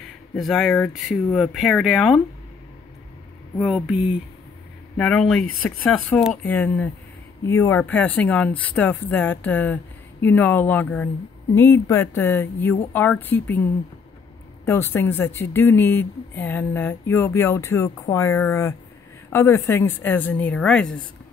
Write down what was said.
Desire to pare down will be not only successful in you are passing on stuff that you no longer need, but you are keeping those things that you do need, and you will be able to acquire other things as the need arises.